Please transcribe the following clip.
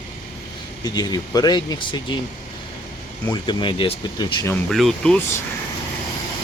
Підігрів передніх сидінь, мультимедіа з підключенням Bluetooth.